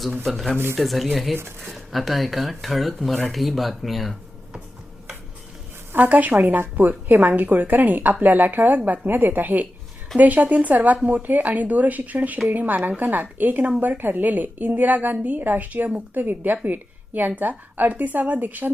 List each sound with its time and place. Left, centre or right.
0.3 s speech: centre
5.9 s a woman's voice: right